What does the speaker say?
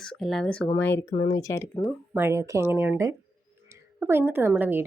എല്ലാവരും സുഖമായിരിക്കുന്നു എന്ന് വിചാരിക്കുന്നു. മഴയൊക്കെ എങ്ങനെയുണ്ട്? അപ്പോൾ ഇന്നത്തെ നമ്മുടെ വീഡിയോ.